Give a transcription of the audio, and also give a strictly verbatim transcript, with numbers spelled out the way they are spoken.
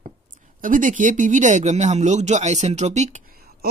अभी देखिए PV diagram में हम लोग जो आइसेंट्रोपिक।